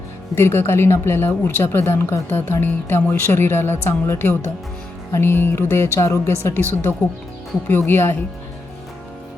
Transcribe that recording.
दीर्घकालीन आपल्याला ऊर्जा प्रदान करतात आणि त्यामुळे शरीराला चांगलं ठेवतात आणि हृदयाच्या आरोग्यासाठी सुद्धा खूप उपयोगी आहे.